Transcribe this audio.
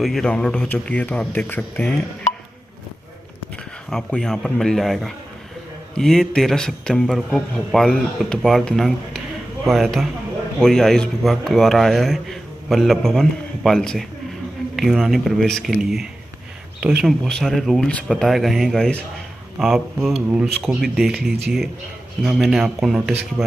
तो ये डाउनलोड हो चुकी है, तो आप देख सकते हैं आपको यहाँ पर मिल जाएगा। ये 13 सितंबर को भोपाल बुधवार दिनांक को आया था और ये आयुष विभाग द्वारा आया है, वल्लभ भवन भोपाल से यूनानी प्रवेश के लिए। तो इसमें बहुत सारे रूल्स बताए गए हैं गाइस, आप रूल्स को भी देख लीजिए। मैंने आपको नोटिस के बारे।